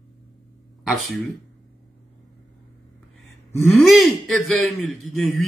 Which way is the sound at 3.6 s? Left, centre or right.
Centre.